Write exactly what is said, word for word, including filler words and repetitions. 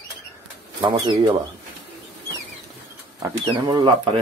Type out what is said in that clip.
Vamos a seguir abajo. Aquí tenemos la pareja.